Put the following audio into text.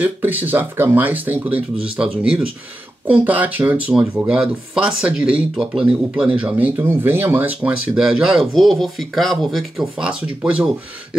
Precisar ficar mais tempo dentro dos Estados Unidos, contate antes um advogado, faça direito o planejamento, não venha mais com essa ideia de: "Ah, eu vou ficar, vou ver o que que eu faço, depois eu